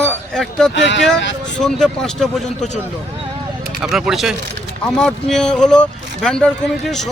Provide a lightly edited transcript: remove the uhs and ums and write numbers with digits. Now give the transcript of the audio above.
1টা থেকে সন্ধ্যে 5টা পর্যন্ত চললো। আপনার পরিচয়? আমার মেয়ে হলো ভেন্ডার কমিটির।